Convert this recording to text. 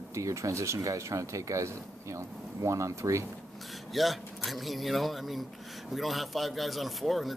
Do your transition guys trying to take guys, 1 on 3? Yeah, I mean, we don't have five guys on the floor and they're